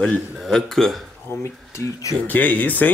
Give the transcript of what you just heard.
Ô, louco. Home theater. Que é isso, hein?